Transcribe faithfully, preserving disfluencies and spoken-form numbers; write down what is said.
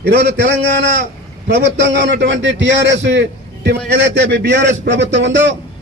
ఈరోజు తెలంగాణ ప్రభుత్వంగా ఉన్నటువంటి టీఆర్ఎస్ ఏదైతే బీఆర్ఎస్ ప్రభుత్వం ఉందో.